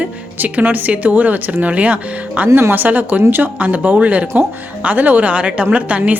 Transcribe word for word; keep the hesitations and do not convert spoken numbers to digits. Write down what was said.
சிக்கனோடு சேர்த்து ஊற வச்சுருந்தோம் இல்லையா, அந்த மசாலா கொஞ்சம் அந்த பவுலில் இருக்கும். அதில் ஒரு அரை டம்ளர் தண்ணி.